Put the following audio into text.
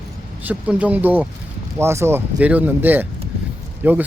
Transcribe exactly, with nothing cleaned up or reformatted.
십 분 정도 와서 내렸는데 여기서.